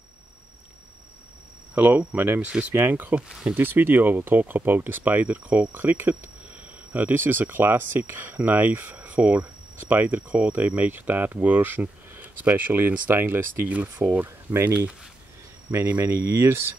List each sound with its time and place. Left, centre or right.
1.8 s speech: right
3.3 s speech: centre
3.5 s speech: right